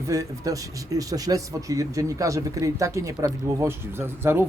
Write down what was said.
To śledztwo ci dziennikarze wykryli takie nieprawidłowości, zarówno